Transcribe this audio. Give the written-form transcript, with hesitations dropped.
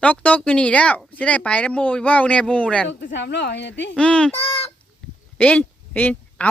ตกอยู่นี่แล้วสิได้ไปแล้วหมู่เว้าแน่หมู่นั่น ตกแต่สามล้อนี่นะติ บินบินเอา